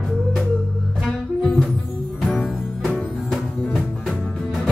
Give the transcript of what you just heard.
(no speech)